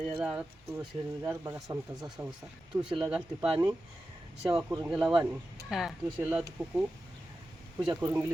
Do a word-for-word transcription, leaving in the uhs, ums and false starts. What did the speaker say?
या दारात तुळस हिरवीगार, बघा संतांचा संसार. तुळशीला घालते पाणी, सेवा करून गेला वाणी. हा. तुळशीला कुकू, पूजा करून गेली.